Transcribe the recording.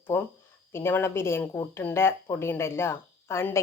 ഉപ്പും പിന്നെ നമ്മളെ ബിരിയാണി കൂട്ടിന്റെ പൊടി ഉണ്ടല്ലോ, അതുണ്ടെങ്കിൽ.